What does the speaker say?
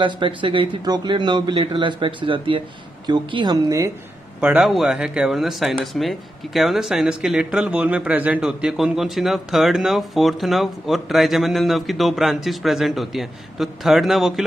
Aspect से गई थी, ट्रोक्लियर नर्व भी लेटरल एस्पेक्ट से जाती है, क्योंकि हमने पढ़ा हुआ है कैवर्नस साइनस में कि कैवर्नस साइनस के लेटरल वॉल में प्रेजेंट होती है कौन कौन सी nerve, third nerve, fourth nerve और ट्राइजेमिनल नर्व की दो ब्रांचेस प्रेजेंट होती हैं। तो थर्ड नर्व।